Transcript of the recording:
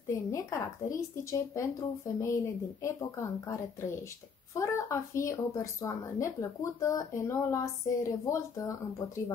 De necaracteristice pentru femeile din epoca în care trăiește. Fără a fi o persoană neplăcută, Enola se revoltă împotriva